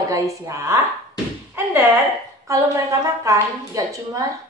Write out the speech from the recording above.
Guys ya. And then kalau mereka makan gak cuma